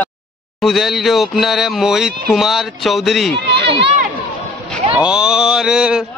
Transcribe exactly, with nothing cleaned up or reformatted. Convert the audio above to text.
फुजैल के ओपनर है मोहित कुमार चौधरी और।